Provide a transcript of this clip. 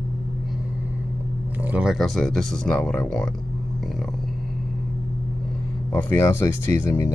But like I said, this is not what I want. You know, my fiance's teasing me.